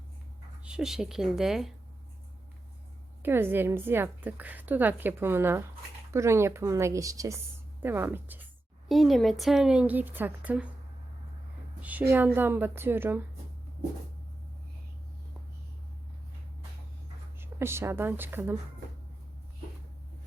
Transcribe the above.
Şu şekilde gözlerimizi yaptık. Dudak yapımına, burun yapımına geçeceğiz. Devam edeceğiz. İğneme ten rengi ip taktım. Şu yandan batıyorum. Şu aşağıdan çıkalım.